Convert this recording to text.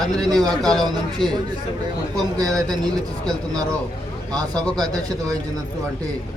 హంద్రీనీవా కాలం నుంచి కుప్పంకు ఏదైతే నీళ్లు తీసుకెళ్తున్నారో ఆ సభకు అధ్యక్షత వహించినటువంటి